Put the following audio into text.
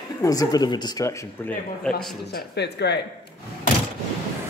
It was a bit of a distraction. Brilliant. It was a massive Excellent. distraction, but it's great.